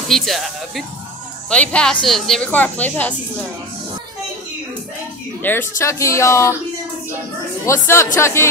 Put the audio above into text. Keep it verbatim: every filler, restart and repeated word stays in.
Pizza. Play passes. They require play passes now. Thank you, thank you. There's Chucky, y'all. What's up, Chucky?